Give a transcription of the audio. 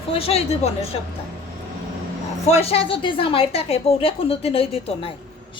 পয়সাই জীবনের সবতা। পয়সা যদি জামাইর থাকে, বউরে কুনুদিনই দিত নায়।